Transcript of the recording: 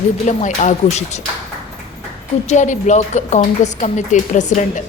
വിപുലമായി ആഘോഷിച്ചു. Kuttiadi Block Congress committee president.